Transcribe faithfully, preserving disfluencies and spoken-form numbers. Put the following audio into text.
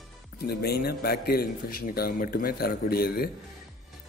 இது மெயினாக பாக்டீரியல் இன்ஃபெக்ஷனுக்காக மட்டுமே தரக்கூடியது.